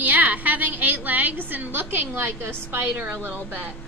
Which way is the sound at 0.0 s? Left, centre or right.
Right.